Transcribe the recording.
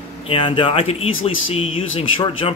And I could easily see using short jump.